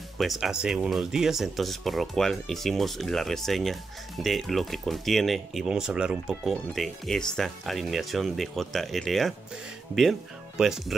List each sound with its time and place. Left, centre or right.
0.2 s speech: centre
10.6 s speech: centre